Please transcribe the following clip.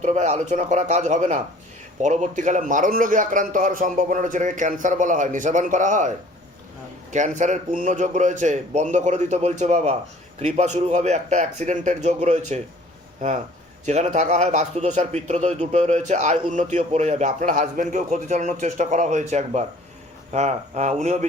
আলোচনা করা কাজ হবে না। পরবর্তীকালে মারণ রোগে আক্রান্ত হওয়ার সম্ভাবনা রয়েছে, এটাকে ক্যান্সার বলা হয়। নেশাপান করা হয়, ক্যান্সারের পূর্ণ যোগ রয়েছে, বন্ধ করে দিতে বলছে বাবা। কৃপা শুরু হবে, একটা অ্যাক্সিডেন্টের যোগ রয়েছে। হ্যাঁ, যেখানে থাকা হয় বাস্তুদোষ আর পিতৃদোষ দুটোই রয়েছে, আয় উন্নতিও পড়ে যাবে। আপনার হাজব্যান্ডকেও ক্ষতি চালানোর চেষ্টা করা হয়েছে একবার। হ্যাঁ হ্যাঁ, উনিও।